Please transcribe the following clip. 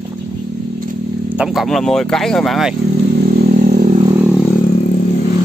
Tổng cộng là 10 cái các bạn ơi.